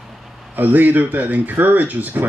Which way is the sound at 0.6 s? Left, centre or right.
Right.